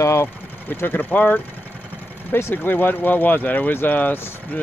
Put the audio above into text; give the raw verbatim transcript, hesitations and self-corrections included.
So we took it apart. Basically, what, what was it? It was a